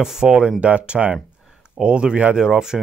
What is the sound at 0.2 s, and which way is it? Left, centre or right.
Speech, centre.